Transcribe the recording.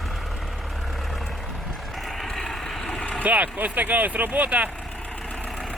Так, ось така ось робота.